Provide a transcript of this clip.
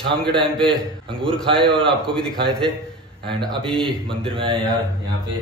शाम के टाइम पे अंगूर खाए और आपको भी दिखाए थे। एंड अभी मंदिर में आए यार, यहाँ पे।